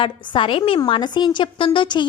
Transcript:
సరే, మీ మనసు ఏం చెప్తుందో చెయ్యి.